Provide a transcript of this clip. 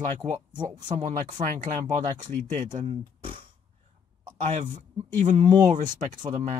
Like what someone like Frank Lampard actually did, and I have even more respect for the man.